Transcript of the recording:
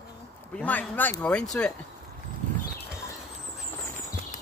But you might grow into it.